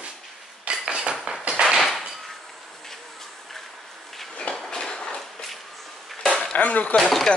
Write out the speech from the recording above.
عملوا الكهنة.